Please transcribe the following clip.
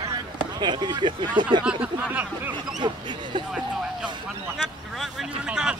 Yep, right when you want to go.